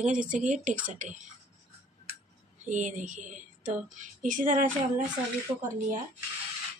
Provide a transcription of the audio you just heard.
जिससे कि ये टिक सके। ये देखिए, तो इसी तरह से हमने सभी को कर लिया।